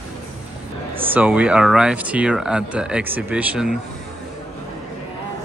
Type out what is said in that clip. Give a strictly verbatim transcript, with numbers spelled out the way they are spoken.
So we arrived here at the exhibition.